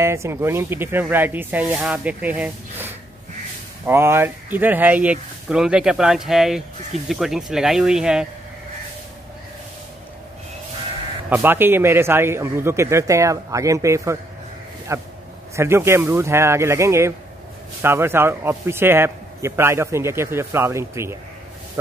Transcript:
Syngonium की different varieties हैं यहाँ आप देख रहे हैं। और इधर है ये क्रोंजे का प्लांट है, इसकी जो कटिंग्स लगाई हुई है। और बाकी ये मेरे सारे अमरूदों के दरख्त हैं। अब आगे इन पे अब सर्दियों के अमरूद हैं, आगे लगेंगे फ्लावर्स। और पीछे है ये प्राइड ऑफ इंडिया के जो फ्लावरिंग ट्री है। तो।